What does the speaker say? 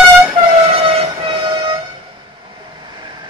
(no speech)